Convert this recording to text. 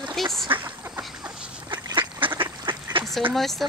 Piece. It's almost the